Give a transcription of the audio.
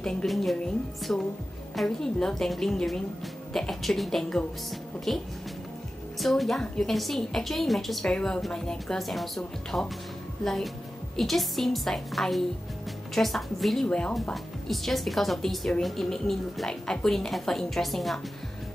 Dangling earring. So I really love dangling earring that actually dangles, okay? So yeah, you can see it actually matches very well with my necklace and also my top. Like, it just seems like I dress up really well, but it's just because of this earring, it made me look like I put in effort in dressing up.